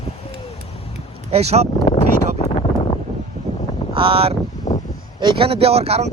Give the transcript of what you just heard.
এই সব ফিট হবে। আর এইখানে দেওয়ার কারণ।